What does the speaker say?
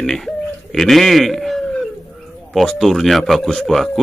Ini posturnya bagus-bagus.